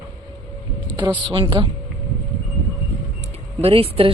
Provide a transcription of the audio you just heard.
Красунька. Бери й стрижи.